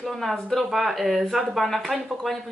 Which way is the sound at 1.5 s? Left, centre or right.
Centre.